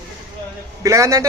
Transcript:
పిల్లగాందంటే.